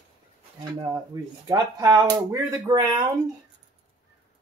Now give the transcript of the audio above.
And we've got power. We're the ground.